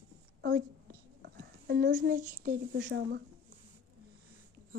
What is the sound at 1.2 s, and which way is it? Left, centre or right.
A child's voice, right.